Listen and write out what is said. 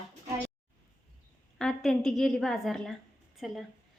आत्यान ती गेली बाजारला. चला.